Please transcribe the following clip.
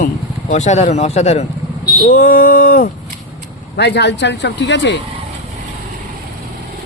অসাধারণ অসাধারণ। ও ভাই, ঝাল ঝাল সব ঠিক আছে?